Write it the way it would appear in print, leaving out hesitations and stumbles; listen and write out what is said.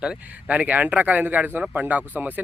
దానికి యాంట్రాకాల్ ఎందుకు యాడ్ చేస్తున్నా? పండాకు సమస్య.